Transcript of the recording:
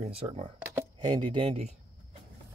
Insert my handy dandy.